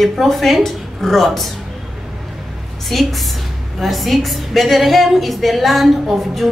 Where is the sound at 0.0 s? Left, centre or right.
Centre.